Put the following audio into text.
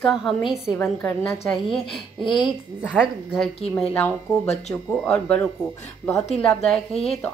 का हमें सेवन करना चाहिए। ये हर घर की महिलाओं को, बच्चों को और बड़ों को बहुत ही लाभदायक है ये। तो।